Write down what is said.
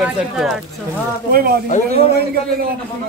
कर सकते हो आप। कोई बात नहीं।